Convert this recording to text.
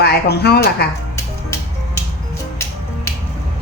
ายของเฮาล่ะค่ะ